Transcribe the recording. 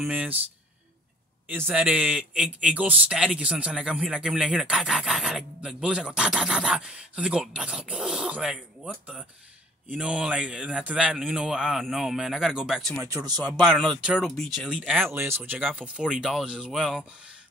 Is that it goes static sometimes. Like I'm here, like bullets. I go ta ta ta ta. Something go like what the, you know, like, and after that, you know, I don't know, man. I gotta go back to my turtle. So I bought another Turtle Beach Elite Atlas, which I got for $40 as well.